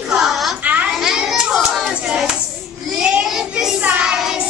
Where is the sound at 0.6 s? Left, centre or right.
Right.